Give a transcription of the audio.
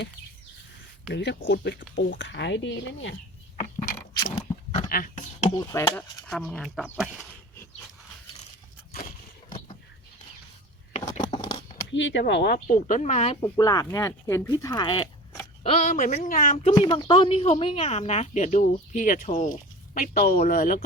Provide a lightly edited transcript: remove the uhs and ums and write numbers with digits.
หรือจะขุดไปปลูกขายดีนะเนี่ย อ่ะ พูดไปก็ทำงานต่อไป พี่จะบอกว่าปลูกต้นไม้ปลูกกุหลาบเนี่ย เห็นพี่ถ่าย เออ เหมือนมันงาม ก็มีบางต้นที่เขาไม่งามนะ เดี๋ยวดูพี่จะโชว์ ไม่โตเลยแล้ว